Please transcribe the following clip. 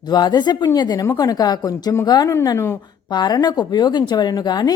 ద్వాదశ పుణ్య దినము కనుక కొంచెముగానున్నను పారణకు ఉపయోగించవలెను గాని.